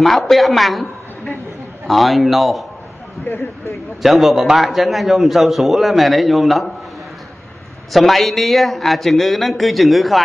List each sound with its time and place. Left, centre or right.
0.0 s a man's voice: centre
1.9 s a man's voice: centre
4.0 s a man's voice: centre
7.9 s a man's voice: centre